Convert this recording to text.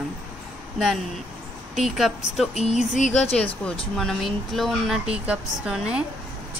దాన్ని టీ కప్స్తో ఈజీగా చేసుకోవచ్చు. మనం ఇంట్లో ఉన్న టీ కప్స్తోనే.